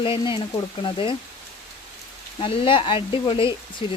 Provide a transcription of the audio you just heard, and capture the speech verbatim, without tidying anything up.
തന്നെയാണ് കൊടുക്കുന്നത്. നല്ല അടിപൊളി ചുരിദാർ.